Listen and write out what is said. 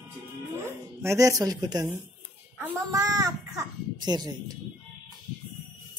அது யார் சொல்லி கொடுத்தாங்க? அம்மா, அக்கா. சரி, ரைட்.